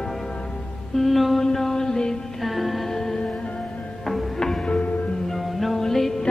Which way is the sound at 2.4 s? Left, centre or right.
Centre.